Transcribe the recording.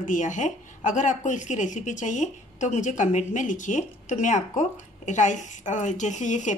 दिया है। अगर आपको इसकी रेसिपी चाहिए तो मुझे कमेंट में लिखिए, तो मैं आपको राइस जैसे ये।